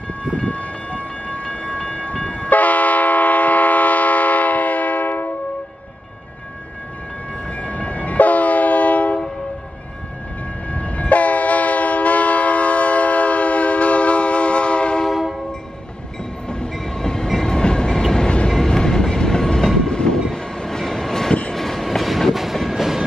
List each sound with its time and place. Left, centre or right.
0.4 s train: left
2.5 s train: left
7.5 s train: left
10.7 s train: left
15.0 s train: centre
16.7 s train: left; by 22.8 s centre